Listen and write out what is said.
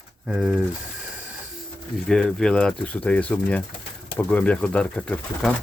Wiele lat już tutaj jest u mnie po gołębiach od Darka Krawczuka.